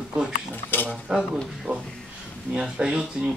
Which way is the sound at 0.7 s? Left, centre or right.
Left.